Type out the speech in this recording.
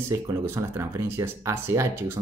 Con lo que son las transferencias ACH, que son